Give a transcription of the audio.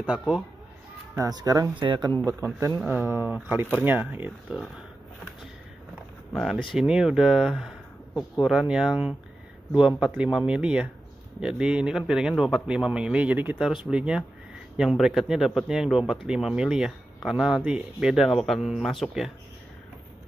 Tako. Nah, sekarang saya akan membuat konten kalipernya gitu. Nah, di sini udah ukuran yang 245 mili ya. Jadi ini kan piringan 245 mili, jadi kita harus belinya yang bracketnya dapatnya yang 245 mili ya, karena nanti beda, nggak bakal masuk ya.